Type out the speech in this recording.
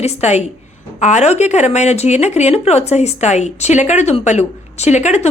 ఆరోగ్యకరమైన జీర్ణక్రియను ప్రోత్సహిస్తాయి. చిలకడ దుంపలు. చిలకడ.